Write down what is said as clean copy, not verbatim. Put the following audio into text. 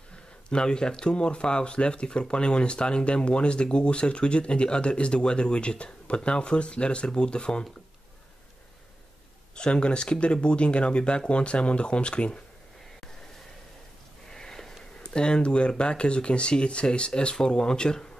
Now you have two more files left if you're planning on installing them. One is the Google search widget and the other is the weather widget. But now first let us reboot the phone. So I'm gonna skip the rebooting and I'll be back once I'm on the home screen. And we're back. As you can see, it says S4 Launcher.